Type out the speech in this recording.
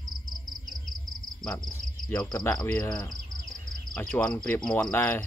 បាទយកទៅដាក់វាឲ្យជាន់ព្រៀបមាន់ដែរ។